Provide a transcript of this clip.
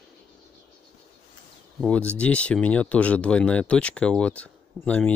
Вот здесь у меня тоже двойная точка, вот на месте.